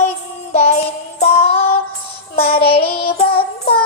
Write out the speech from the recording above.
ಇಂದ ಇಂದ ಮರಳಿ ಬಂದ.